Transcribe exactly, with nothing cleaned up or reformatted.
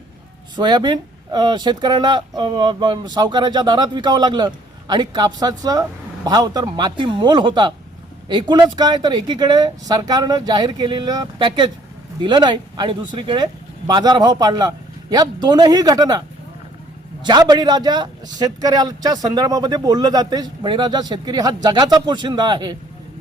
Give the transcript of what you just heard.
Soybean अ, शेतकऱ्यांना अ, अ, सावकाराच्या दारात विकावं लागलं आणि कापसाचा भाव तर माती मोल होता. एकूणच काय, तर एकीकडे सरकारनं जाहीर केलेलं पॅकेज दिलं नाही आणि दुसरीकडे बाजारभाव पाडला. या दोनही घटना ज्या बळीराजा शेतकऱ्याच्या संदर्भामध्ये बोललं जाते, बळीराजा शेतकरी हा जगाचा पोशिंदा आहे.